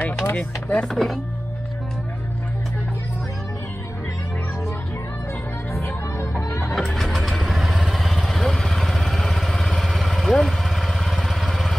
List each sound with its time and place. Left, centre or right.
0.0 s chopping: left
0.4 s speech: left
0.8 s speech: centre
7.0 s vehicle: centre